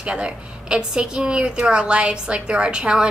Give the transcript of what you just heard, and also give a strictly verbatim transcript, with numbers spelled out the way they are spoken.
Together. It's taking you through our lives, like through our challenges.